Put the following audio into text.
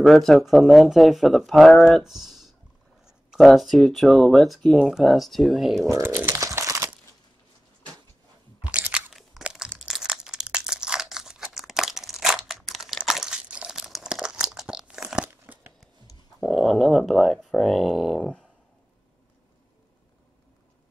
Roberto Clemente for the Pirates. Class 2 Tulowitzki and Class 2 Hayward. Oh, another black frame.